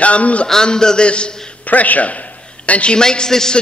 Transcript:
Comes under this pressure, and she makes this